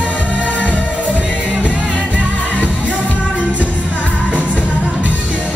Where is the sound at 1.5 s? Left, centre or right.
Right.